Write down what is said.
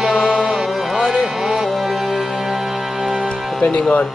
Hare Hare. Depending on